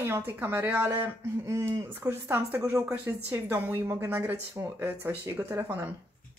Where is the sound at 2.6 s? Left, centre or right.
Right.